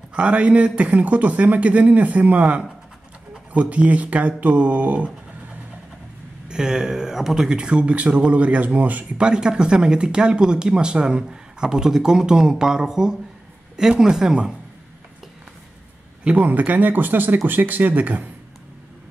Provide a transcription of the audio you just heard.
Άρα είναι τεχνικό το θέμα και δεν είναι θέμα ότι έχει κάτι από το YouTube, ξέρω εγώ, λογαριασμός. Υπάρχει κάποιο θέμα, γιατί και άλλοι που δοκίμασαν από το δικό μου τον πάροχο έχουν θέμα. Λοιπόν, 19, 24, 26, 11.